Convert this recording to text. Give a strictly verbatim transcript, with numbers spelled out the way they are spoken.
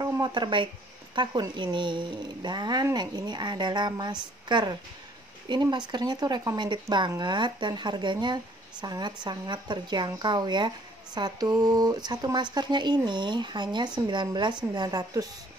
Promo terbaik tahun ini. Dan yang ini adalah masker. Ini maskernya tuh recommended banget dan harganya sangat-sangat terjangkau ya. Satu, satu maskernya ini hanya sembilan belas sembilan ratus.